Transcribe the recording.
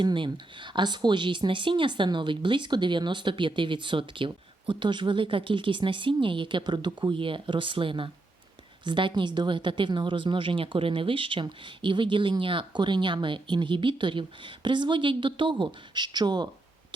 А схожість насіння становить близько 95%. Отож, велика кількість насіння, яке продукує рослина, здатність до вегетативного розмноження кореневищем і виділення коренями інгібіторів призводять до того, що